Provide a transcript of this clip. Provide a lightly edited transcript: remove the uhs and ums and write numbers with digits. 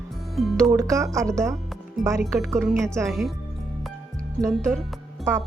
दोडका अर्धा बारीक कट करून घ्यायचा आहे. नंतर.